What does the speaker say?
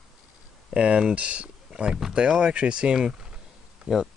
And like they all actually seem, you know,